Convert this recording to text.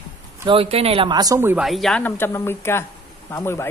Rồi cây này là mã số 17, giá 550k. Mã 17.